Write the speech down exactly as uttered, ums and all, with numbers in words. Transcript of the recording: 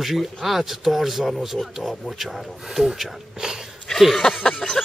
Áttarzanozott a mocsáron, tócsán. Kész.